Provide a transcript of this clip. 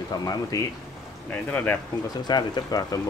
Thoải mái một tí. Đấy, rất là đẹp, không có xước sát thì tất cả toàn bộ.